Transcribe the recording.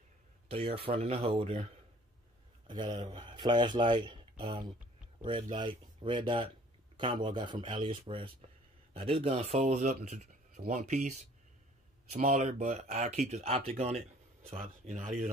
Throw your front in the holder. I got a flashlight, red light, red dot combo I got from AliExpress. Now this gun folds up into one piece, smaller, but I keep this optic on it, so I use it.